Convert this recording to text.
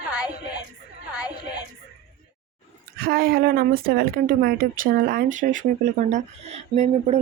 Hi friends, hi friends. Hi, hello, నమస్తే. Welcome to my YouTube channel. I'm Srilakshmi Pulikonda. మేము ఇప్పుడు